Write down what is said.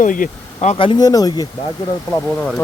നോക്കിയേ, ആ കലുങ്ക് തന്നെ നോക്കിയേ. ബാക്കിയുടെ എപ്പോഴാ പോകുന്നത്?